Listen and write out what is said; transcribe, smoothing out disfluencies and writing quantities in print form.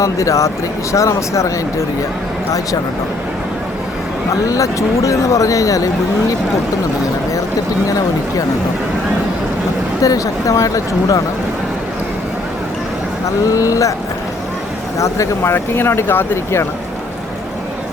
തീയതി രാത്രി ഇശാ നമസ്കാരം കഴിഞ്ഞിട്ട് ഒരു കാഴ്ചയാണ് കേട്ടോ. നല്ല ചൂട് എന്ന് പറഞ്ഞു കഴിഞ്ഞാൽ വിങ്ങി പൊട്ടുന്നുണ്ട്, ഇങ്ങനെ വേർത്തിട്ടിങ്ങനെ ഒലിക്കുകയാണ് കേട്ടോ. അത്രയും ശക്തമായിട്ടുള്ള ചൂടാണ്. നല്ല രാത്രിയൊക്കെ മഴയ്ക്കിങ്ങനെ വേണ്ടി കാത്തിരിക്കുകയാണ്.